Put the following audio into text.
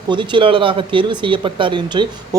பொதுச் செயலாளராக தேர்வு செய்யப்பட்டார் என்று.